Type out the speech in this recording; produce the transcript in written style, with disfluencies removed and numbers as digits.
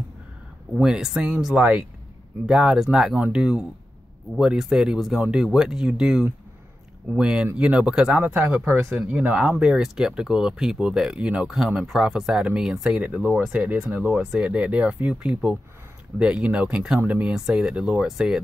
When it seems like God is not going to do what he said he was going to do, what do you do when, you know, because I'm the type of person, you know, I'm very skeptical of people that, you know, come and prophesy to me and say that the Lord said this and the Lord said that. There are a few people that, you know, can come to me and say that the Lord said.